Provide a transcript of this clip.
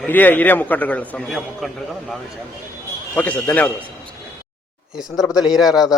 ಹಿರಿಯ ಹಿರಿಯ ಮುಖಂಡರುಗಳನ್ನ ಸರ್. ಹಿರಿಯ ಮುಖಂಡರುಗಳು ನಾವೇ ಚೇಂಜ್ ಮಾಡಿದ್ದೀವಿ. ಓಕೆ ಸರ್, ಧನ್ಯವಾದಗಳು ಸರ್. ಈ ಸಂದರ್ಭದಲ್ಲಿ ಹಿರಿಯರಾದ.